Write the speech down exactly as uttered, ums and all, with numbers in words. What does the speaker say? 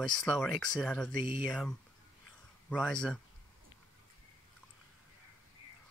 A slower exit out of the um, riser.